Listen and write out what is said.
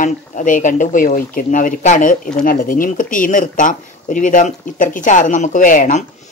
അതേ കണ്ട് ഉപയോഗിക്കുന്നവർക്കാണ് ഇത് നല്ലത്. ഇനി നമുക്ക് തീ നിർത്താം. ഒരുവിധം ഇത്രയ്ക്ക് ചാറ് നമുക്ക് വേണം.